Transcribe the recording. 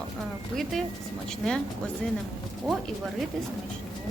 Пити смачне козине молоко і варити смачну.